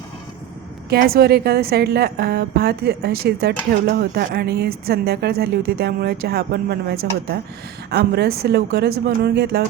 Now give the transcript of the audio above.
गॅसवर एका साईडला भात शिजत ठेवला होता आणि संध्याकाळ झाली होती, त्यामुळे चहा पण बनवायचा होता. आमरस लवकरच बनवून घेतला होता.